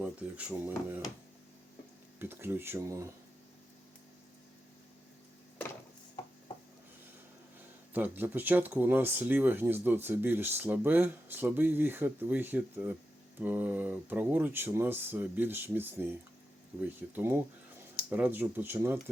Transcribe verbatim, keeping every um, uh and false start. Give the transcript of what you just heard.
Давайте, якщо ми не підключимо. Так, для початку у нас ліве гніздо — це більш слабе, слабий вихід, вихід, е, п- праворуч у нас більш міцний вихід. Тому раджу починати.